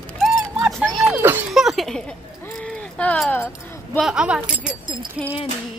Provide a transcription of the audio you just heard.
Hey, watch where you going? But I'm about to get some candy.